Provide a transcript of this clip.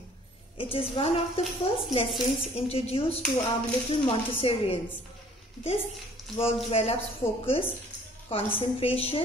It is one of the first lessons introduced to our little Montessorians. This work develops focus, concentration.